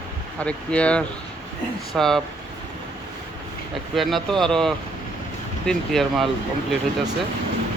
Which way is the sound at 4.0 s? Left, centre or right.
Centre.